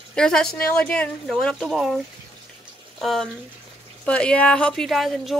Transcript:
There's that snail again, going up the wall. But yeah, I hope you guys enjoy.